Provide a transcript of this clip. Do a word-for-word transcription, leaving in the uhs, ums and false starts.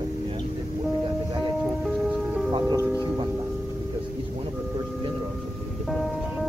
Yeah. He's the, the, guy, the guy I told you is considered the father of the Cuban language because he's one of the first generals of the independence.